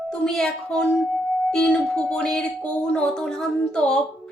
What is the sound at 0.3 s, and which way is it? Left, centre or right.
Speech, centre.